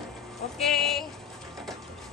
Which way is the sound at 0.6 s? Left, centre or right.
Centre.